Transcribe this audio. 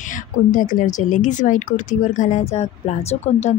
कोणत्या कलरच्या leggings white कुर्तीवर घालायचा, प्लाझो कोणत्या.